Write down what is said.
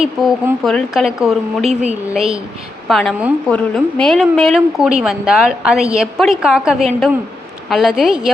போகும் பொருட்களுக்கு ஒரு முடிவு இல்லை. பணமும் பொருளும் மேலும் மேலும் கூடி வந்தால் அதை எப்படி காக்க வேண்டும் அல்லது?